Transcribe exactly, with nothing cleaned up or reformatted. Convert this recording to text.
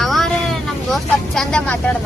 ಅವಾರ ನಮ್ ದೋಸ್ತ ಅಷ್ಟ್ ಚಂದ ಮಾತಾಡ್ದ.